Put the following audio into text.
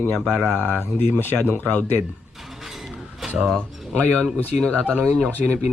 Yan para hindi masyadong crowded. So, ngayon, kung sino tatanungin nyo, kung sino yung